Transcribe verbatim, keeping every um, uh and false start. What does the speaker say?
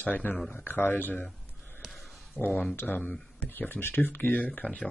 Zeichnen oder Kreise. Und ähm, wenn ich auf den Stift gehe, kann ich auch